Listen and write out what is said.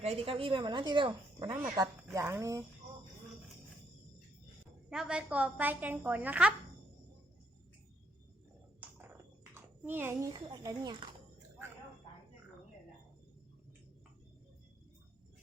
ไปที่เก้าอี้ไปมานั่งที่เร็วมานั่งมาตัดอย่างนี้ เราไปก่อไฟกันก่อนนะครับ นี่ไงนี่คืออะไรเนี่ย